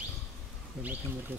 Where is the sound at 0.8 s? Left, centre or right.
Right.